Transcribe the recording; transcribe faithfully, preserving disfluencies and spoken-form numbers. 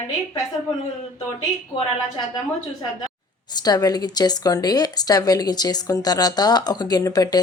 అండి, పెసర పునుగులతోటి కూర ఎలా చేద్దామో చూసేద్దాం. స్టవ్ వెలిగించేసుకోండి. స్టవ్ వెలిగించేసుకున్న తర్వాత ఒక గిన్నె పెట్టే.